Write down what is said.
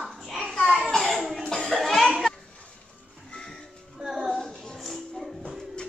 Čekaj.